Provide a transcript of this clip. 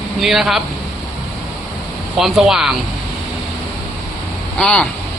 นี่นะครับ ความสว่าง